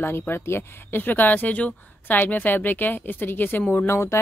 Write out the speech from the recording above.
लानी पड़ती है। इस प्रकार से जो साइड में फैब्रिक है इस तरीके से मोड़ना होता है।